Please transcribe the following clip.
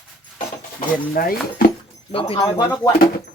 เย็นได้ เบิ่งพี่น้อง เอาไอ้พอมากวด